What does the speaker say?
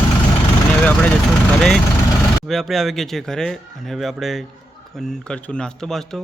અને હવે આપણે જઈશું ઘરે. હવે આપણે આવી ગયા છીએ ઘરે અને હવે આપણે કરશું નાસ્તો બાસ્તો.